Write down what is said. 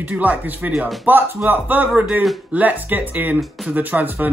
You do like this video. But without further ado, let's get in to the transfer